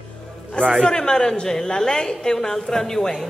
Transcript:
Assessore Marangella, lei è un'altra new entry.